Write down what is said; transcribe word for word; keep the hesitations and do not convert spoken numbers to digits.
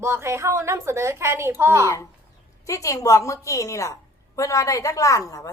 บอกให้เฮานำเสนอแค่นี้พ่อ แม่นที่จริงบอกเมื่อกี้นี่ล่ะ เพิ่นว่าได้จักล้านล่ะว่า